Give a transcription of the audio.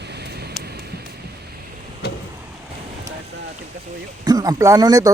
Sa Team Kasuyo. Ang plano nito,